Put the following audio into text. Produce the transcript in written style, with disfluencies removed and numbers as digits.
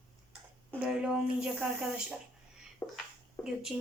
Böyle olmayacak arkadaşlar. Gökçe'nin.